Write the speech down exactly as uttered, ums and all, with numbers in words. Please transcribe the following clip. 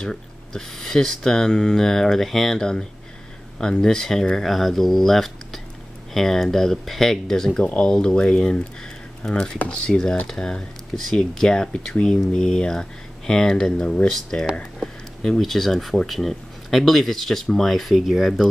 The fist on, uh, or the hand on, on this here, uh, the left hand, uh, the peg doesn't go all the way in. I don't know if you can see that. Uh, you can see a gap between the uh, hand and the wrist there, which is unfortunate. I believe it's just my figure. I believe.